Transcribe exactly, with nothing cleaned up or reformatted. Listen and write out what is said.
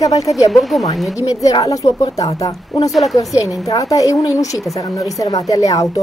Cavalcavia Borgomagno dimezzerà la sua portata. Una sola corsia in entrata e una in uscita saranno riservate alle auto.